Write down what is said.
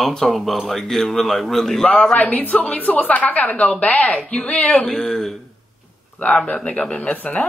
I'm talking about like getting really, like really. Right. Me too. Me too. It's like I gotta go back. You feel me? Yeah. I think I've been missing out.